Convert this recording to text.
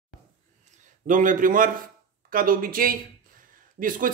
Domnule primar, ca de obicei, discuții.